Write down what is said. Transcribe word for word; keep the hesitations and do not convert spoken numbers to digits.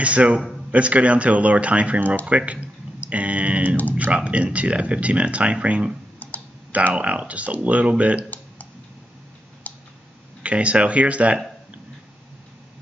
So let's go down to a lower time frame real quick and drop into that fifteen minute time frame, dial out just a little bit. Okay, so here's that.